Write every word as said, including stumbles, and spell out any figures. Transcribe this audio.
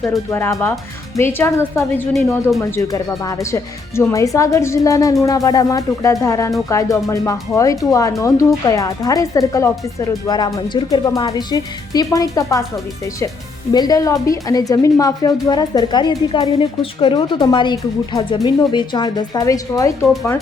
દ્વારા આવા વેચાણ દસ્તાવેજોની નોંધો મંજૂર કરવામાં આવે છે. જો મહીસાગર જિલ્લાના લુણાવાડામાં ટુકડા ધારાનો કાયદો અમલમાં હોય તો આ નોંધો કયા આધારે સર્કલ ઓફિસરો દ્વારા મંજૂર કરવામાં આવી છે, તે પણ એક તપાસનો વિષય છે. બિલ્ડર લોબી અને જમીન માફિયાઓ દ્વારા સરકારી અધિકારીઓને ખુશ કરો તો તમારી એક ગુઠા જમીનનો વેચાણ દસ્તાવેજ હોય તો પણ.